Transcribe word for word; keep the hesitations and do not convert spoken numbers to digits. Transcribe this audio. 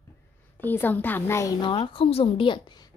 Thì dòng thảm này nó không dùng điện.